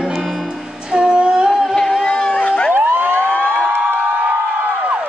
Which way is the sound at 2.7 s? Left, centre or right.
Right.